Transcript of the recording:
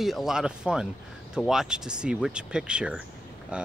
A lot of fun to watch to see which picture